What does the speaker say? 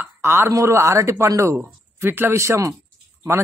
ఆర్మూరు అరటిపండు ట్వీట్ల విషయం మనం.